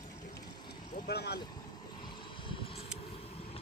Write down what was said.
बहुत बड़ा माल है।